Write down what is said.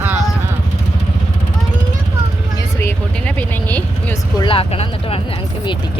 ആ ഇനി ശ്രീകുട്ടീനെ പിന്നെ ഇനി സ്കൂളിലാക്കണം. എന്നിട്ട് വേണം ഞങ്ങൾക്ക് വീട്ടിലേക്ക്.